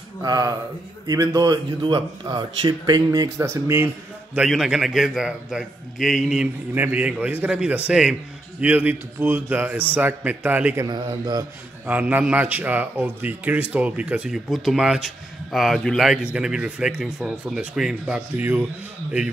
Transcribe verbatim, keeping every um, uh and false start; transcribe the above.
Uh, even though you do a, a cheap paint mix, doesn't mean that you're not gonna get the, the gaining in every angle. It's gonna be the same. You just need to put the exact metallic and, uh, and uh, uh, not much uh, of the crystal, because if you put too much, uh, your light is gonna be reflecting from, from the screen back to you. If you